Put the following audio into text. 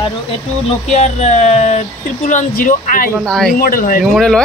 আৰু এইটো নকিয়াৰ 1110i, new model হয়। নিউ মডেল হয়।